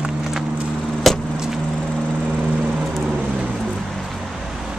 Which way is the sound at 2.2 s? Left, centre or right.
Right.